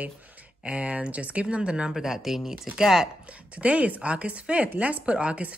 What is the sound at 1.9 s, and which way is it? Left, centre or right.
Speech, centre.